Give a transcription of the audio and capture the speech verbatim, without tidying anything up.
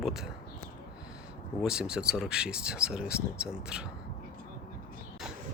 Роботи. вісімдесят сорок шість, сервісний центр.